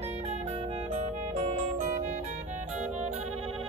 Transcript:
(no speech)